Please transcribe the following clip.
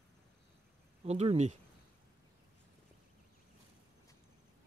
Vamos dormir.